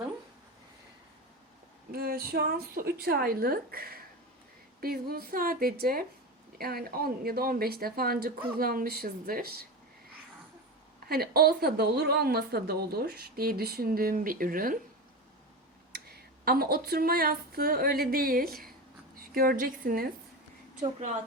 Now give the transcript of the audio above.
Şu an Su 3 aylık. Biz bunu sadece yani 10 ya da 15 defa önce kullanmışızdır. Hani olsa da olur, olmasa da olur diye düşündüğüm bir ürün. Ama oturma yastığı öyle değil. Göreceksiniz. Çok rahat.